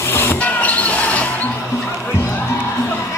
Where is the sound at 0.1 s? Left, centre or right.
Left.